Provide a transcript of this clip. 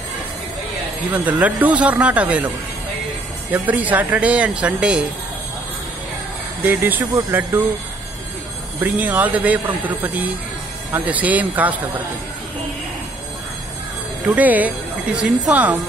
Even the laddus are not available. Every Saturday and Sunday, they distribute laddu, bringing all the way from Tirupati on the same cost everything. Today, it is informed.